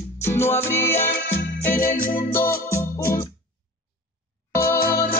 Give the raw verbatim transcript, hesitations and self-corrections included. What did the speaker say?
No habría en el mundo un